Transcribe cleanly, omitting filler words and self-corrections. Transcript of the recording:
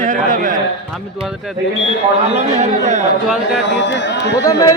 আমি 2000 টাকা দিয়েছি, 2000 টাকা দিয়েছি।